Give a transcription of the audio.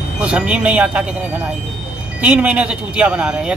वो समझ में नहीं आता कितने घन आएगी। 3 महीने से चूतिया बना रहे हैं।